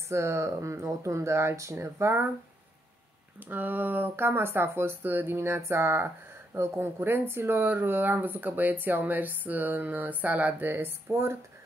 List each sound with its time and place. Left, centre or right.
0.1 s speech: right
3.3 s speech: right